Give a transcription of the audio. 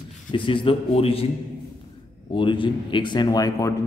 This is the origin, x and y coordinate.